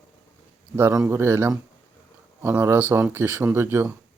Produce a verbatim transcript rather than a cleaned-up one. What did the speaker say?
ধারণ করে এলাম। ওনারা সন কি সৌন্দর্য।